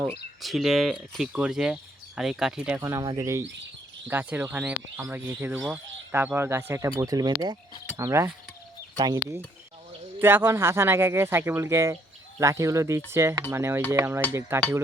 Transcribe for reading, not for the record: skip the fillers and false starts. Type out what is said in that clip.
ছিলে ঠিক করছে। আর এই কাঠিটা এখন আমাদের এই গাছের ওখানে আমরা গেঁথে দেবো। তারপর গাছে একটা বোতল বেঁধে আমরা টাঙিয়ে দিই। তো এখন হাসান একে একে সাকিবুলকে লাঠিগুলো দিচ্ছে, মানে ওই যে আমরা যে কাঠিগুলো।